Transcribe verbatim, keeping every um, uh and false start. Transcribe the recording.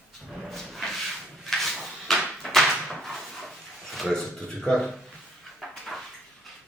Шукаю сертифікат.